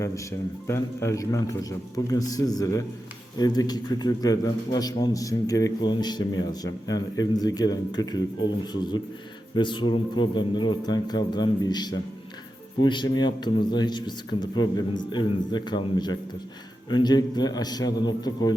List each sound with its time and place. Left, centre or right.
0.0 s a man's voice: centre